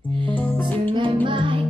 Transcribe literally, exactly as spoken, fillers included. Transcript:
Rồi ngày mai.